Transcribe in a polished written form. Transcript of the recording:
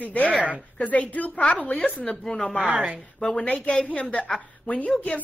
There, because they do probably listen to Bruno Mars. Right. But when they gave him the, when you give